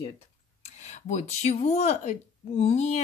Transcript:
Вот, чего не